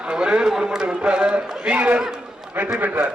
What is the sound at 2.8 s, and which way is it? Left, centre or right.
Speech, right.